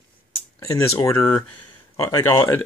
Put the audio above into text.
In this order, like all.